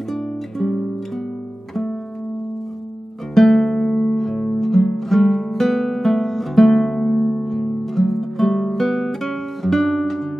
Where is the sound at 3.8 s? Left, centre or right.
Left.